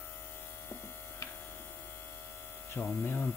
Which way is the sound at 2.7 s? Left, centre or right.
Left.